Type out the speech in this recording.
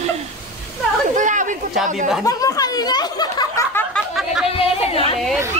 Tunawin ko Chubby ba? Huwag mo kainin! Lagay niya sa gilid.